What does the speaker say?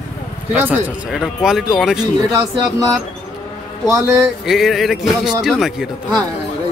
ঠিক আছে? আচ্ছা আচ্ছা, এটার কোয়ালিটি অনেক সুন্দর। এটা আছে আপনার ওয়ালে। এটা কি স্টিল নাকি এটা তো? হ্যাঁ।